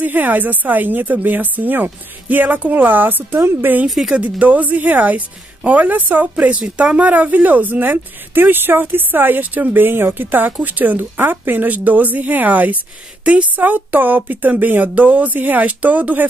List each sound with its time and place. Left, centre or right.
0.0 s speech: right
3.8 s speech: centre
4.2 s speech: right